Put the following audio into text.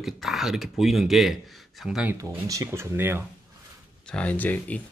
이렇게 딱 이렇게 보이는 게 상당히 또 운치 있고 좋네요. 자, 이제 이